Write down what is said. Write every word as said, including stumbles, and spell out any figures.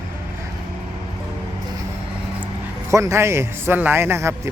คนไทยส่วนหลายนะครับที่